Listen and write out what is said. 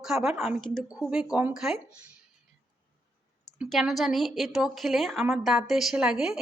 খাবার আমি কিন্তু খুবই কম খাই, কেন জানি এই টক খেলে আমার দাঁতে এসে লাগে।